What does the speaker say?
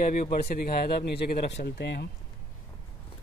अभी ऊपर से दिखाया था, अब नीचे की तरफ चलते हैं हम।